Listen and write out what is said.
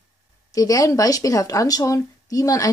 Wir werden beispielhaft anschauen, wie man ein